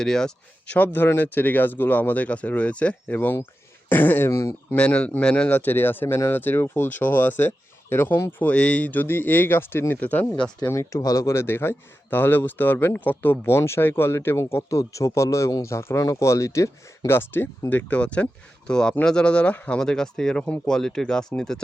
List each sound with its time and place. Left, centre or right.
0.0 s speech: centre
0.7 s speech: left
4.3 s speech: left
4.7 s speech: centre
10.7 s speech: left
11.3 s speech: left; by 21.6 s centre